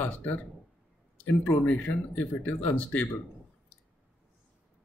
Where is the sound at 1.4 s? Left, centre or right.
Left.